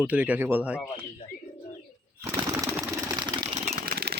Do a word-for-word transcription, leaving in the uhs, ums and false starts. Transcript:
কবুতর এটাকে বলা হয়।